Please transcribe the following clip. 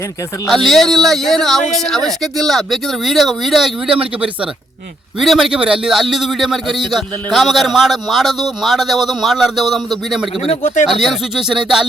ಅಲ್ಲಿ ಏನಿಲ್ಲ, ಏನು ಅವಶ್ಯಕತೆ ಇಲ್ಲ. ಬೇಕಿದ್ರೆ ವಿಡಿಯೋ ವಿಡಿಯೋ ಮಾಡ್ಕೊ ಬರ್ರಿ ಸರ್, ವಿಡಿಯೋ ಮಾಡ್ಕೊ ಬರ್ರಿ. ಅಲ್ಲಿದು ವಿಡಿಯೋ ಮಾಡ್ಕೊರಿ. ಈಗ ಕಾಮಗಾರಿ ಮಾಡೋದು ಮಾಡದೆ ಯಾವುದು, ಮಾಡ್ಲಾರ್ದೆ ಯಾವುದು ಅನ್ನೋದು ವಿಡಿಯೋ ಮಾಡ್ಕೊ ಬರ್ರಿ. ಅಲ್ಲಿ ಏನು ಸಿಚುವೇಶನ್ ಐತೆ ಅಲ್ಲಿ.